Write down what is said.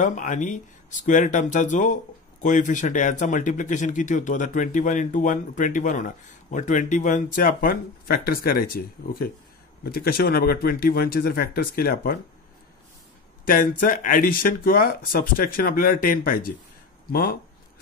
Term आणि square टर्मचा जो coefficient आहे, याचा मल्टिप्लिकेशन किती होतो? आता 21 into 1 21 होणार. मग 21चे आपण फॅक्टर्स करायचे. ओके, मग ते कसे होणार बघा. 21चे जर फॅक्टर्स केले आपण, त्यांचं ॲडिशन किंवा सबस्ट्रॅक्शन आपल्याला 10 पाहिजे. मग.